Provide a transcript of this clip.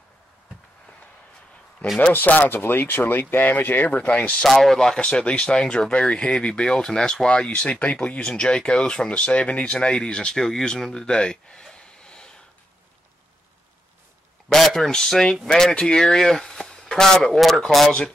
I mean, no signs of leaks or leak damage. Everything's solid. Like I said, these things are very heavy built, and that's why you see people using Jaycos from the 70s and 80s and still using them today. Bathroom sink, vanity area, private water closet.